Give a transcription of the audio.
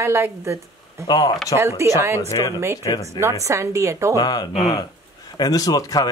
I like the healthy ironstone matrix, heaven, not sandy at all. No, no. And this is what's cut